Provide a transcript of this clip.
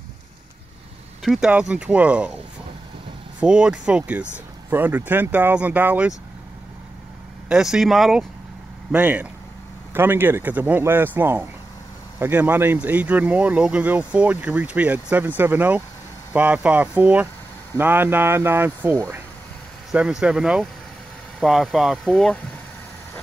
2012 Ford Focus for under $10,000, SE model. Man, come and get it, because it won't last long. Again, my name's Adrian Moore, Loganville Ford. You can reach me at 770-554-9994. 770-554.